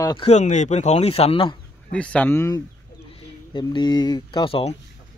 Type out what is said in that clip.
เครื่องนี่เป็นของนิสสันเนาะนิสสัน MD 92